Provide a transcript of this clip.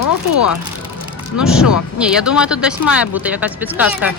Ого! Ну що? Ні, я думаю, тут десь має бути якась підсказка.